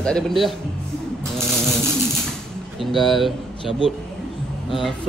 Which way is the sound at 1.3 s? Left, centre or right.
Centre.